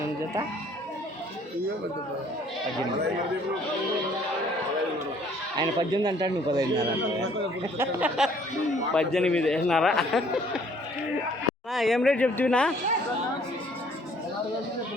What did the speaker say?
జత 18. ఆయన 18 అంటాడు, నువ్వు 15.5 అంటావా? 18.5. ఏం రేట్ చెప్తున్నా?